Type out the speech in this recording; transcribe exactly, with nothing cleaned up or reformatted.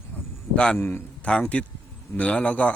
ด้านทางทิศเหนือแล้วก็